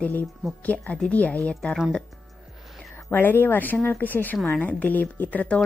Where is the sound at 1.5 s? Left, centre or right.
Centre.